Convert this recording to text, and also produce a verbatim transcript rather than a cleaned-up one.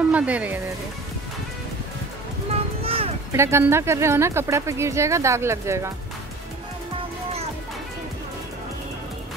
मम्मा दे रही है, दे रही है। बेटा गंदा कर रहे हो ना, कपड़ा पे गिर जाएगा, दाग लग जाएगा।